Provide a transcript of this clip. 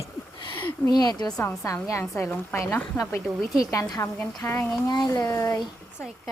มีเห็ดอยู่สองสามอย่างใส่ลงไปเนาะเราไปดูวิธีการทำกันค่ะง่าย ๆเลย ใส่ไก่